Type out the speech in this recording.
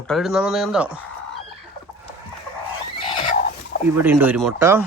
മുട്ട ഇടുന്ന വന്നത് എന്തോ. ഇവിടെ ഉണ്ട് ഒരു മുട്ട.